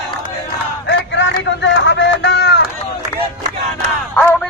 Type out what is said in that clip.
এই কেরানীগঞ্জে হবে না। আওয়ামী।